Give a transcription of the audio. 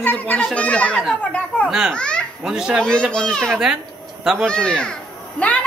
কিন্তু 50 টাকা দিলে হবে না। না, 50 টাকা বিল হয়েছে, 50 টাকা দেন, তারপর চলে যান। না।